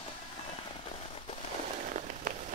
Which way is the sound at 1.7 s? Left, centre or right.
Right.